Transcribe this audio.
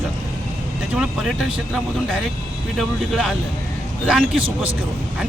त्याच्यामुळे पर्यटन क्षेत्रामधून डायरेक्ट PWDकडे आलं तर आणखी सोपस्कर होईल. आणि.